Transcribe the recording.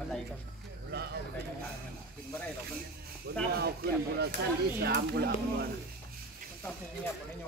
เอาขึ้นพุละชั้นที่ 3 พุละ